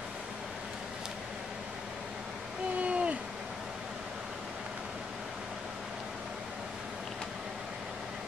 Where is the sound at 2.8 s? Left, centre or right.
Right.